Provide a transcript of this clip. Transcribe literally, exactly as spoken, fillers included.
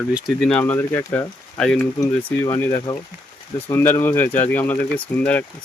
বৃষ্টির দিনে আপনাদেরকে একটা আজকে নতুন রেসিপি বানিয়ে দেখাবো। তো সন্ধ্যার মুখে হয়েছে, আজকে আপনাদেরকে সন্ধ্যার একটা।